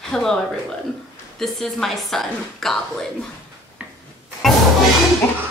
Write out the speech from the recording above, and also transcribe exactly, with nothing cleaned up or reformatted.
Hello everyone. This is my son, Goblin.